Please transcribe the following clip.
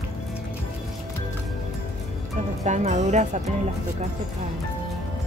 Estas están maduras, apenas las tocas se caen.